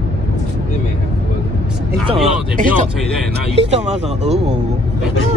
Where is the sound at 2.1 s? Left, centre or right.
Centre.